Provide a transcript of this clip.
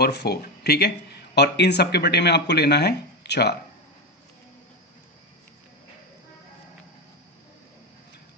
और 4, ठीक है। और इन सब के बटे में आपको लेना है 4।